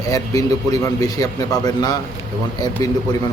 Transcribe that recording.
এক বিন্দু পরিমাণ বেশি আপনি পাবেন না এবং এক বিন্দু পরিমাণ।